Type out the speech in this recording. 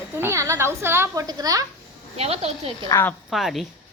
துணி நல்லா டவுசரா போட்டுக்கிற, எவ துவைச்சு வைக்கிறா? அப்பாடி.